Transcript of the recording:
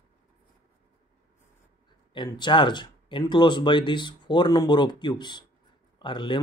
And charge enclosed by these four number of cubes are.